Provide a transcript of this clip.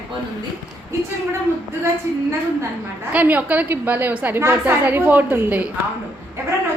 ఉంది. కిచెన్ కూడా ముద్దుగా చిన్నగా ఉందన్నమాట. కానీ మీ ఒక్కరికి భలే సరిపోతుంది. అవును, ఎవరైనా.